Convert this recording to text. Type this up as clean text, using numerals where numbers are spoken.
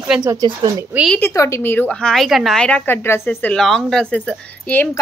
Sequence వచ్చేస్తుంది. వీటితోటి మీరు హాయిగా Naira cut dresses, long dresses ఏం.